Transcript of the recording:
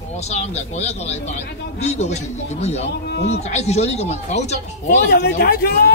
過3日，過一個禮拜，呢度嘅情形點樣樣？我要解決咗呢個問題，否則可能未解決啦。